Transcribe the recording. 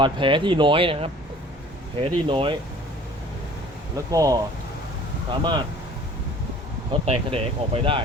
าดแผลที่น้อยนะครับ แผลที่น้อย แล้วก็ สามารถ เขาแตกแขนงออกไปได้